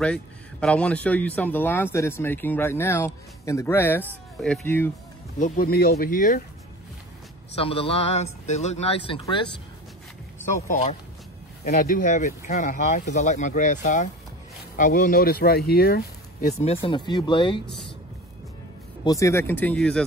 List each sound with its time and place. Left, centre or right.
0.0 s speech: centre
4.0 s speech: centre
4.5 s speech: centre
5.4 s speech: left
7.5 s a man's voice: left
10.7 s a man's voice: left
19.0 s speech: centre